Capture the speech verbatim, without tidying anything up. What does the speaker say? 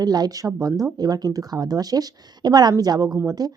Light সব বন্ধ। এবার কিন্তু খাওয়া দাওয়া শেষ, এবার আমি যাব ঘুমোতে।